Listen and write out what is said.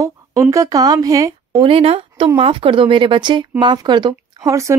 उनका काम है, उन्हें ना तुम माफ कर दो मेरे बच्चे, माफ कर दो। और सुनो।